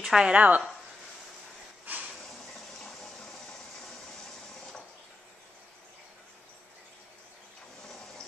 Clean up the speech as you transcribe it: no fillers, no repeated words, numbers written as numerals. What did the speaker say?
Try it out.